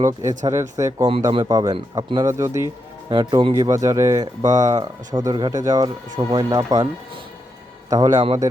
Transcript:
এছাড়ের চেয়ে কম দামে পাবেন। আপনারা যদি টঙ্গী বাজারে বা সদরঘাটে যাওয়ার সময় না পান, তাহলে আমাদের।